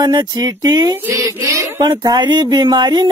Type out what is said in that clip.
मने छीटी, पण थारी बीमारी।